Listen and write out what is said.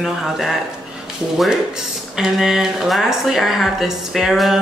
Know how that works. And then lastly, I have this Sfera.